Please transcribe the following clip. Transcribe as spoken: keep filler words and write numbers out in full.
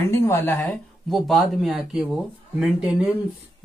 वाला है वो बाद में आके वो मेंटेनेंस।